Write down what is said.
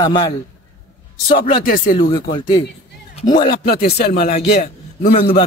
Mal. Sa w plante se li w rekòlte. M wè l ap plante sèlman lagè, nou menm nou pa.